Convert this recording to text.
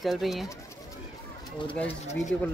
चल रही हैं। और गाइस वीडियो को।